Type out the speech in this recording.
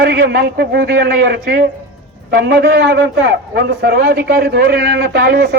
ಅವರಿಗೆ ಮಂಕು ಬೂದಿಯನ್ನು ಎರಚಿ ತಮ್ಮದೇ ಆದಂತ ಒಂದು ಸರ್ವಾಧಿಕಾರಿ ಧೋರಣೆಯನ್ನು ತಾಳುವ.